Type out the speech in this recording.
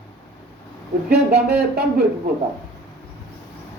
ఉతికే దందా చేస్తాను, దొరికిపోతాను.